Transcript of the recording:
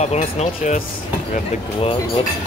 Buenas noches. Grab the glove.